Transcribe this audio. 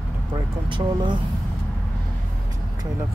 Brake controller, trailer.